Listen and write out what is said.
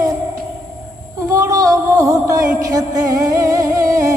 বড় বহুটাই খেতে।